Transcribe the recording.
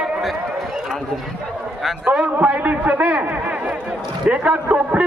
दोन पायली चणे एका टोपली.